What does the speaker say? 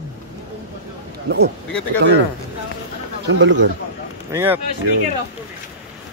Naku. Tiga, tiga, tiga. Saan ba lugar? Ingat. Yun.